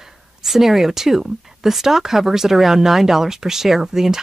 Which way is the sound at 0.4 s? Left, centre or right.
Centre.